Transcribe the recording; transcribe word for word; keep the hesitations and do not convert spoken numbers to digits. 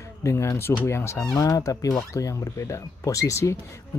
Dengan suhu yang sama tapi waktu yang berbeda. Posisi.